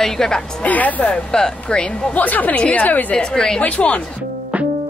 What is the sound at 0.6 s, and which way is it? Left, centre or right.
Speech, left.